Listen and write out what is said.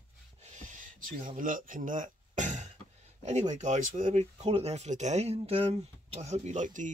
So you can have a look and that. Anyway, guys, we'll call it there for the day, and I hope you like the